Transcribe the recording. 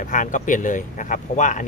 พานก็เปลี่ยนเลยนะครับ เพราะว่าอัน